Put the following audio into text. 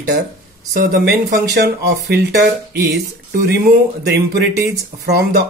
So the main function of filter is to remove the impurities from the